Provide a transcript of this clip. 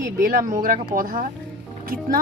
ये बेला मोगरा का पौधा कितना।